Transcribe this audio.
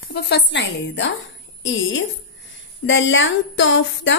അപ്പൊ first ലൈനിൽ എഴുതാം, if the length of the